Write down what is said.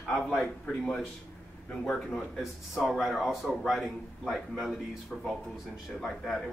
I've like pretty much been working on as a songwriter, also writing like melodies for vocals and shit like that, and